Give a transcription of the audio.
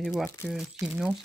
Allez voir que sinon.